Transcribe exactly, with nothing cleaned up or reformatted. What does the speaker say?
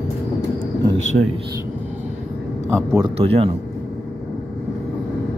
El seis a Puertollano.